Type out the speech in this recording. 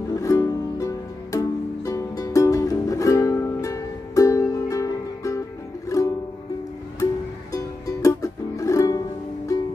(no speech)